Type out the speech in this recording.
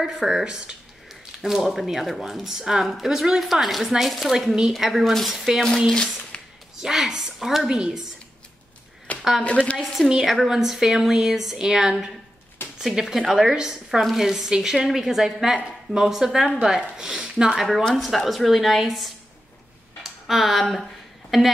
First, and we'll open the other ones. It was really fun. It was nice to like meet everyone's families. Yes, Arby's. It was nice to meet everyone's families and significant others from his station because I've met most of them, but not everyone. So that was really nice. And then